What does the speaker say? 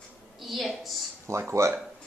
Yes. Like what?